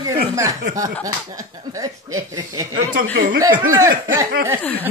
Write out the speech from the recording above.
Tongue.